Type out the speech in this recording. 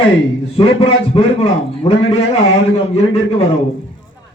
சூப்பராஜ் பெருங்குளம் உடனடியாக ஆடுகளம் இரண்டிற்கு வரவும்.